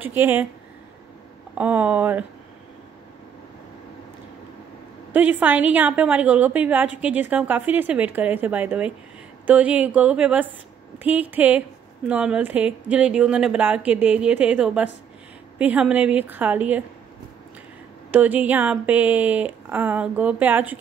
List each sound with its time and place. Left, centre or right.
0.0 s a woman's voice: centre
1.5 s a woman's voice: centre
5.1 s a woman's voice: centre
18.1 s a woman's voice: centre